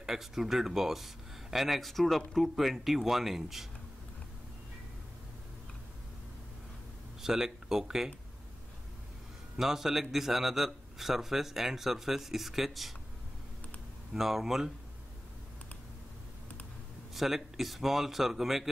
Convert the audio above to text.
Extruded boss and extrude up to 21 inch. Select OK. Now select this another surface and surface sketch, normal. Select small circle, make